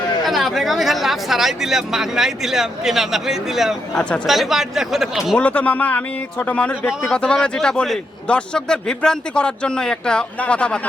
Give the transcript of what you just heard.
না, আপনাকে আমি খালি লাভ ছাড়াই দিলাম, মাগনাই দিলাম, কেনা দামেই দিলাম। আচ্ছা। তাহলে বাড়ি করে পাবো। মূলত মামা আমি ছোট মানুষ, ব্যক্তিগতভাবে যেটা বলি, দর্শকদের বিভ্রান্তি করার জন্য একটা কথাবার্তা।